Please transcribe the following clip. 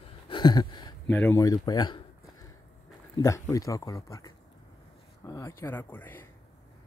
Mereu mă uit după ea. Da, uite-o acolo, parcă. A, chiar acolo e.